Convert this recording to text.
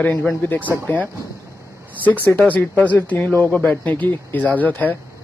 Arrangement भी देख सकते हैं। 6 सीटर सीट पर सिर्फ 3 ही लोगों को बैठने की इजाज़त है।